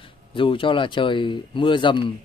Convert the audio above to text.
Dù cho là trời mưa dầm.